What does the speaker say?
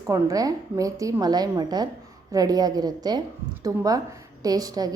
ಕೊಂಡ್ರೆ ಮೇಥಿ ಮಲೈ ಮಟರ್ ರೆಡಿಯಾಗಿರುತ್ತೆ. ತುಂಬ ಟೇಸ್ಟಾಗಿ.